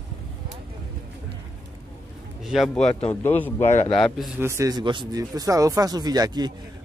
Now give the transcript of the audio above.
Jaboatão dos Guararapes. Se vocês gostam de... Pessoal, eu faço um vídeo aqui.